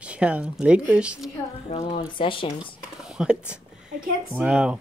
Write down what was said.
Young Lakers. Yeah. Ramon Sessions. What? I can't see. Wow.